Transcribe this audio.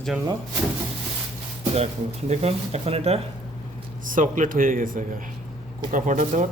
জন্য রাখবো। দেখুন এখন এটা চকলেট হয়ে গেছে, কোকো পাউডার দেওয়া।